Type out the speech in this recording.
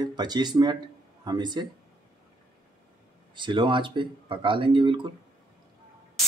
25 minute हम इसे slow आंच पे पका लेंगे बिल्कुल।